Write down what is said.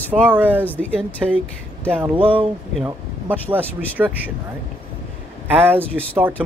As far as the intake down low, you know, much less restriction, right? As you start to